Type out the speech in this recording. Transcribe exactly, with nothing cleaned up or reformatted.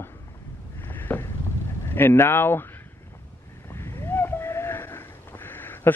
And now, let's